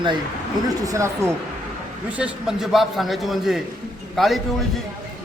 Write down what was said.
नाही, police station असो. विशेष म्हणजे बाब सांगायची म्हणजे काळी पिवळी जी.